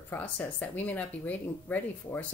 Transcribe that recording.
Process that we may not be ready for.